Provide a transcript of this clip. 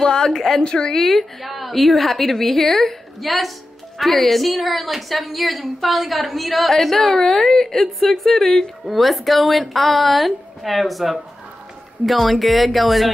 Vlog entry. Yeah. You happy to be here? Yes. Period. I haven't seen her in like 7 years and we finally got to meet up. I know, right? It's so exciting. What's going on? Hey, what's up? Going good, going